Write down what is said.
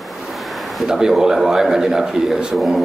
Ya, tapi ya oleh wae Kanjeng Nabi ya.